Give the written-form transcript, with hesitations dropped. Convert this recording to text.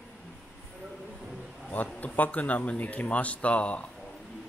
ワットパクナムに来ました。